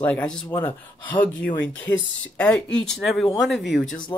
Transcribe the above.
Like, I just want to hug you and kiss each and every one of you. Just